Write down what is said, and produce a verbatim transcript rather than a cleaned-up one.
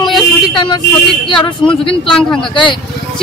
সঠিক টাইমে সঠিক ইয়ারো chwngno jodi tlang thangkha.